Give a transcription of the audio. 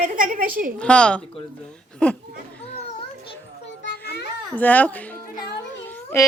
বেশি। হ্যাঁ, যাই হোক।